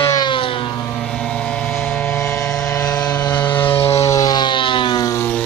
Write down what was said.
(no speech)